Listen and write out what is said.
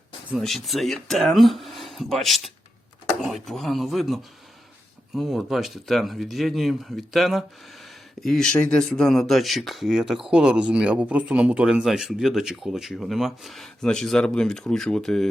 Значить, це є тен. Бачите. Ой, погано видно. Ну от, бачите, тен від'єднуємо від тена. І ще йде сюди на датчик, я так хола розумію, або просто на мотор, я не знаю, чи тут є датчик хола, чи його нема. Значить, зараз будемо відкручувати.